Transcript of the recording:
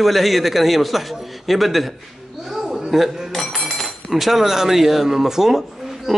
ولا هي إذا كان هي ما تصلحش يبدلها. ان شاء الله العملية مفهومه.